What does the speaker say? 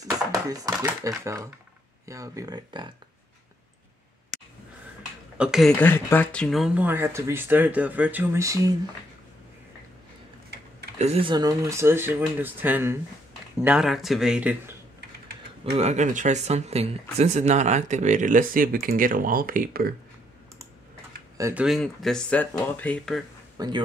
This FL. Yeah, I'll be right back. Okay, got it back to normal. I had to restart the virtual machine. This is a normal installation, Windows 10, not activated. Well, I'm gonna try something. Since it's not activated, let's see if we can get a wallpaper. Doing the set wallpaper when you're